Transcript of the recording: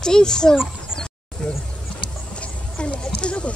Siehst du.